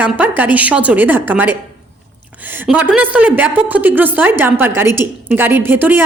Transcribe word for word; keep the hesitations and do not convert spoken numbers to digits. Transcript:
Dumper গাড়ি সজোরে ধাক্কা মারে। ঘটনাস্থলে ব্যাপক ক্ষতিগ্রস্ত হয় ডাম্পার গাড়িটি। গাড়ির ভেতরে।